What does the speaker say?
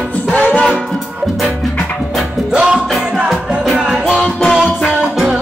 Stand up. Don't give up the fight. One more time now.